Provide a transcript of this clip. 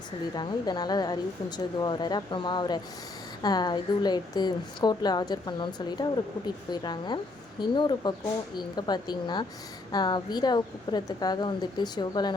சொல்லிடுறாங்க. இதனால் அறிவு கொஞ்சம் இதுவாகிறாரு. அப்புறமா அவரை இதுவில் எடுத்து கோர்ட்டில் ஆஜர் பண்ணணும்னு சொல்லிட்டு அவரை கூட்டிகிட்டு போயிடுறாங்க. இன்னொரு பக்கம் எங்கே பார்த்தீங்கன்னா வீராவை கூப்பிட்றதுக்காக வந்துட்டு சிவபாலன்.